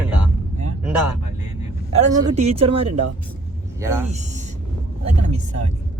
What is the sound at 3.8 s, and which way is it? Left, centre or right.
Speech, centre.